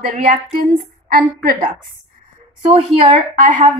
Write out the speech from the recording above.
The reactants and products. So here I have